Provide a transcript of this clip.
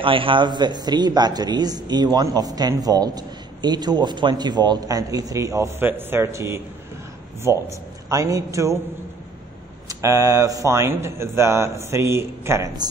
I have three batteries, E1 of 10 volt, E2 of 20 volt, and E3 of 30 volts. I need to find the three currents.